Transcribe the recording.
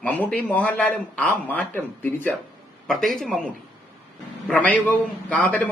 മമ്മൂട്ടിയും മോഹൻലാലും ആ മാറ്റം തിരിച്ചറിഞ്ഞു. പ്രത്യേകിച്ച് മമ്മൂട്ടി. ഭ്രമയുഗവും കാതലും.